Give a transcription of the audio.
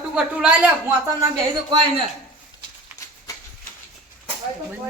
બટ્ટુ લાય લે, મોસમ ના બેહી તો કોઈ ને.